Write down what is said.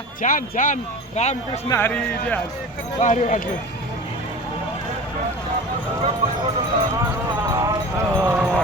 छान छान. रामकृष्ण हरी जय हरी. भारी वाटलं.